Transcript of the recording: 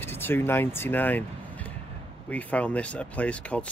62.99. We found this at a place called